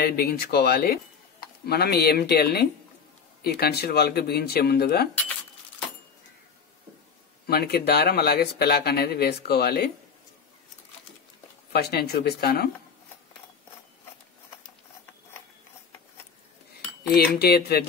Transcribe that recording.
బిగించుకోవాలి. మనం ఈ MTL ని ఈ కన్సీల్ వాల్కి బిగించే ముందుగా మనకి దారం అలాగే స్పెలాక్ అనేది వేసుకోవాలి. ఫస్ట్ నేను చూపిస్తాను. ఈ MTA thread.